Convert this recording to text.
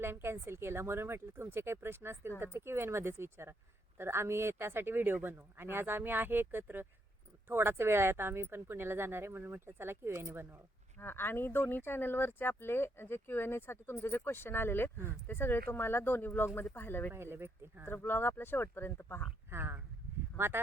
Plan cancel केला, म्हणून म्हटलं तुमचे काही प्रश्न असतील तर ते Q&Aमध्येच विचारा, तर आम्ही त्यासाठी व्हिडिओ बनवू. आणि आज आम्ही आहे एकत्र, थोडाच वेळ आहे, आता आम्ही पण पुण्याला जाणार आहे, म्हणून म्हटलं चला Q&A बनवावं. आणि दोन्ही चॅनलवरचे आपले जे Q&A साठी तुमचे जे क्वेश्चन आलेले आहेत ते सगळे तुम्हाला दोन्ही ब्लॉगमध्ये पाहायला भेटतील. पाहायला भेटतील. तर ब्लॉग आपला शेवटपर्यंत पहा. हां, मग आता.